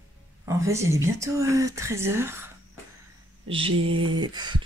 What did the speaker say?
En fait, il est bientôt 13h. J'ai...